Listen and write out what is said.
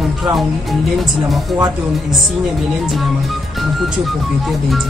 Contrat on lendinama, ko haa toy on en signe ɓe lendinama, an fu tu es propriétaire leydi.